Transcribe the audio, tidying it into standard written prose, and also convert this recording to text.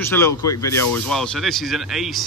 Just a little quick video as well. So this is an AC.